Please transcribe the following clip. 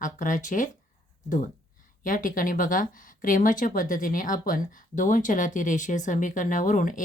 11/2. या ठिकाणी बघा, क्रेमरच्या पद्धतीने आपण दोन चलातील रेषीय समीकरणावरून.